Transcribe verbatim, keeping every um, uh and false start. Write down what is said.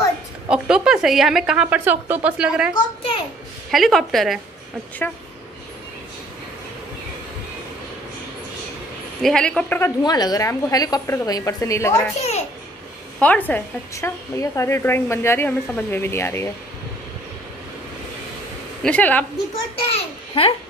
Octopus है ये, हमें कहाँ पर से ऑक्टोपस लग रहा है? हेलीकॉप्टर है। अच्छा, ये हेलीकॉप्टर का धुआं लग रहा है हमको, हेलीकॉप्टर तो कहीं पर से नहीं लग रहा है। हॉर्स है। अच्छा भैया, सारी ड्राइंग बन जा रही है, हमें समझ में भी नहीं आ रही है। निशल आप हैं?